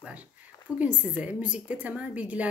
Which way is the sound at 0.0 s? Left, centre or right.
Centre.